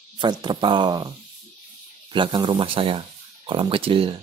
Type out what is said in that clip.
Vet terpal belakang rumah saya, kolam kecil.